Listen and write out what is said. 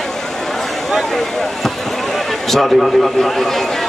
Sorry.